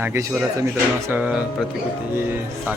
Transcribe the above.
नागेश्वराचं मित्रांनो असं प्रतिकृती.